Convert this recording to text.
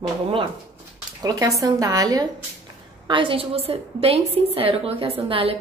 Bom, vamos lá. Coloquei a sandália. Ai, gente, eu vou ser bem sincera, eu coloquei a sandália.